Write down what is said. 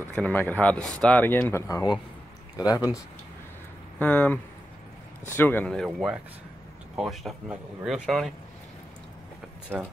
It's going to make it hard to start again, but oh well, that happens. It's still going to need a wax to polish it up and make it look real shiny. But